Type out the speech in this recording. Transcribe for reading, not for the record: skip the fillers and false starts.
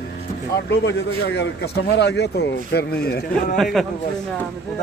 8-9 बजे तक अगर कस्टमर आ गया तो फिर नहीं है। कस्टमर आएगा तो बस।